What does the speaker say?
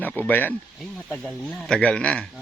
Na po ba yan? Ay, matagal na. Tagal na.